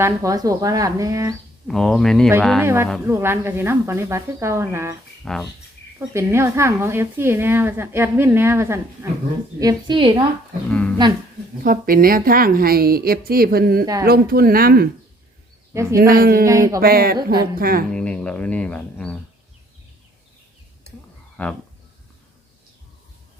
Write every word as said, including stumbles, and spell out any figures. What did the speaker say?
หลานขอสู่ขอลาภแน่ โอ้แม่นี่ ไปอยู่ วาน ในวัด ครับ ลูกหลานก็สินำปฏิบัติคือเก่าหั่นล่ะ ครับ ก็เป็นแนวทางของ FC แน่ว่าซั่นแอดมินแน่ว่าซั่น FC เนาะ อืม นั่น พอเป็นแนวทางให้ FC เพิ่น จ้ะ ลงทุนนำ เดี๋ยวสิ หนึ่ง ไปสิไงก็บ่ แปด ฮู้คือกัน หกค่ะ หนึ่งหนึ่งเราไม่นี่บัดอ่าครับ